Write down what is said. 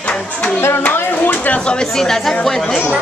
Pero no es ultra suavecita, esa es fuerte.